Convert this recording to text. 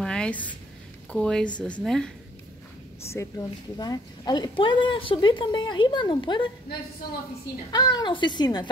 Mais coisas, né? Não sei pra onde que vai. Ali, pode subir também arriba, não pode? Não, essas são oficinas. Ah, na oficina.